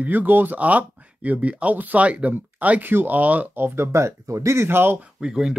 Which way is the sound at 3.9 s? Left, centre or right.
Right.